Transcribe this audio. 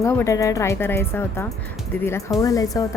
बटाटा ट्राय करायचा होता, दीदीला खाऊ घालायचा होता.